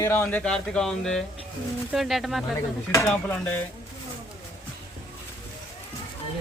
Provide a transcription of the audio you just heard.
మీరా ఉంది, కార్తీక ఉంది. చూడండి ఎట్ట మాట్లాడుతుంది. షాంపులు ఉండే.